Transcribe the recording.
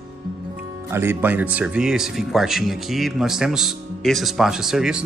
Ali banheiro de serviço, enfim, quartinho aqui. Nós temos esse espaço de serviço.